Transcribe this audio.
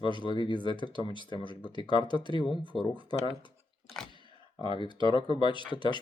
Важливі візити, в тому числі можуть бути і карта тріумфу, рух вперед. А вівторок, ви бачите, теж.